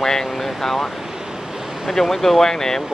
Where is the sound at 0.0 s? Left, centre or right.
Centre.